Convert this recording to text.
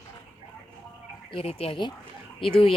ಈ ರೀತಿಯಾಗಿ ಇದು.